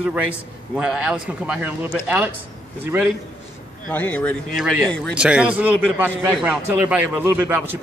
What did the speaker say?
The race. We're gonna have Alex come out here in a little bit. Alex, is he ready? No, he ain't ready. He ain't ready yet. He ain't ready. Tell us a little bit about your background. Tell everybody a little bit about your